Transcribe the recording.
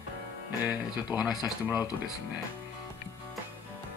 ちょっとお話しさせてもらうとですね。